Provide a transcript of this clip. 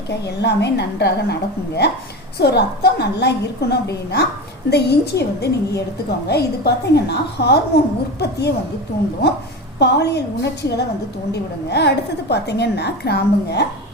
எல்லாமே நன்றாக நடக்குங்க. ஸோ ரத்தம் நல்லா இருக்கணும் அப்படின்னா இந்த இஞ்சியை வந்து நீங்கள் எடுத்துக்கோங்க. இது பார்த்தீங்கன்னா ஹார்மோன் உற்பத்தியை வந்து தூண்டும், பாலியல் உணர்ச்சிகளை வந்து தூண்டி விடுங்க. அடுத்தது பார்த்தீங்கன்னா கிராம்புங்க.